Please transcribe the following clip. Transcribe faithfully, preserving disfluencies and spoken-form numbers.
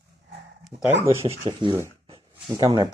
Tady budeš ještě chvíli. Nikam ne.